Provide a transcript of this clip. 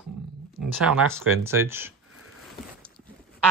Until next vintage.